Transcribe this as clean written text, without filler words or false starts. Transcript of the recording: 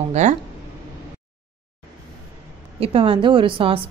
இப்போ வந்து ஒரு சாஸ்.